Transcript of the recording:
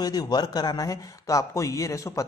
यदि वर्क कराना है तो आपको ये रेशो पता।